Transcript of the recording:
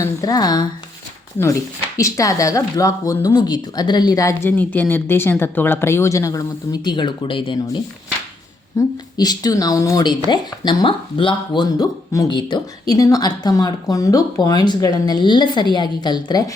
ನಂತರ ನೋಡಿ, ಇಷ್ಟಾದಾಗ ಬ್ಲಾಕ್ 1 ಮುಗೀತು. ಅದರಲ್ಲಿ ರಾಜ್ಯ ನೀತಿಯ ನಿರ್ದೇಶನ ತತ್ವಗಳ ಪ್ರಯೋಜನಗಳು ಮತ್ತು ಮಿತಿಗಳು ಕೂಡ ಇದೆ ನೋಡಿ. ಇಷ್ಟು ನಾವು ನೋಡಿದರೆ ನಮ್ಮ ಬ್ಲಾಕ್ 1 ಮುಗೀತು. ಇದನ್ನು ಅರ್ಥ ಮಾಡಿಕೊಂಡು ಪಾಯಿಂಟ್ಸ್ಗಳನ್ನೆಲ್ಲ ಸರಿಯಾಗಿ ಕಲಿತ್ರೆ.